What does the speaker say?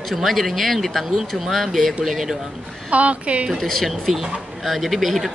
Cuma jadinya yang ditanggung cuma biaya kuliahnya doang. Tuition fee. Jadi biaya hidup.